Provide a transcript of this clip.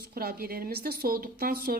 Kurabiyelerimiz de soğuduktan sonra.